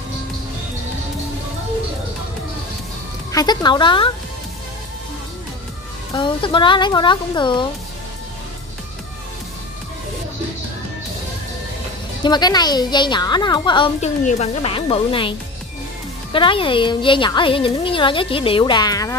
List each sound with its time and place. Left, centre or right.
3.3 s speech: centre
6.1 s a woman's voice: centre
12.2 s a woman's voice: centre
16.3 s a woman's voice: left